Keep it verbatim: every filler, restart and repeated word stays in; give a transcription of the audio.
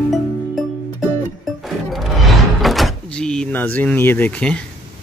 जी नाज़रीन, ये देखें।